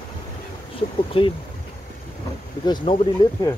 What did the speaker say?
Super clean because nobody live here.